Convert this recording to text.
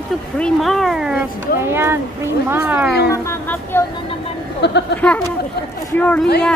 To Primark. Ayan, Primark. Mamakyaw na naman to. Surely.